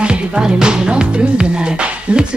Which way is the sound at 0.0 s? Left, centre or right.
Centre.